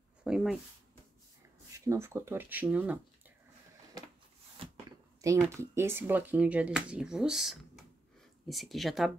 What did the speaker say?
Foi, mãe. Acho que não ficou tortinho, não. Tenho aqui esse bloquinho de adesivos. Esse aqui já tá